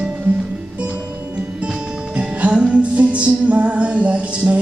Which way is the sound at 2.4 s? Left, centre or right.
Right.